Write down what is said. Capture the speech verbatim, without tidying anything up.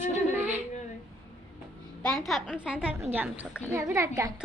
Ben taktım, sen takmayacağım tokanı. Ya bir dakika.